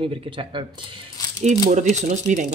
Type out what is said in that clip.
Perché cioè, i bordi mi vengono.